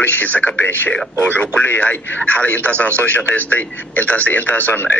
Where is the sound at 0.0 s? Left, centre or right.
Left.